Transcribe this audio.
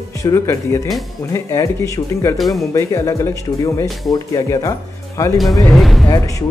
शुरू कर दिए थे। उन्हें ऐड की शूटिंग करते हुए मुंबई के अलग अलग स्टूडियो में स्पॉट किया गया था। हाल ही में वे एक ऐड शूट।